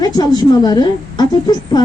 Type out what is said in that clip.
Çalışmaları Atatürk.